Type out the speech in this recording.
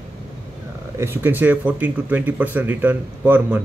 As you can say, 14 to 20% return per month.